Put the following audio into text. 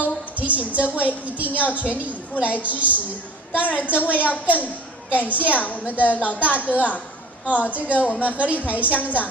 提醒曾位一定要全力以赴来支持。当然，曾位要更感谢啊我们的老大哥啊，哦，这个我们何礼台乡长。